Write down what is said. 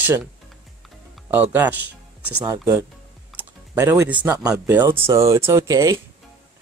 Oh gosh, this is not good. By the way, this is not my build, so it's okay.